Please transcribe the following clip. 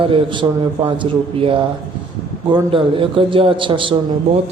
105 રૂપિયા. ગોંડલ 1672.